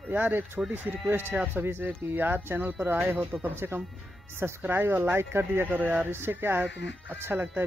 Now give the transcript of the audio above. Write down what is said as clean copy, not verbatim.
यार एक छोटी सी रिक्वेस्ट है आप सभी से कि यार चैनल पर आए हो तो कम से कम सब्सक्राइब और लाइक कर दिया करो यार। इससे क्या है, तुम अच्छा लगता है।